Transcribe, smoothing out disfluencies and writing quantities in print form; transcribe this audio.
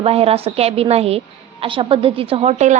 बाहेर असं कॅबिन आहे. अशा पद्धतीचं हॉटेल.